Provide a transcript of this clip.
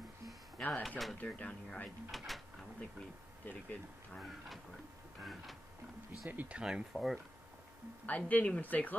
Now that I see all the dirt down here, I don't think we did a good time. You say time fart? I didn't even say close.